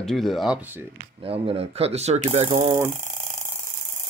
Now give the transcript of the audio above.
Do the opposite. Now I'm going to cut the circuit back on.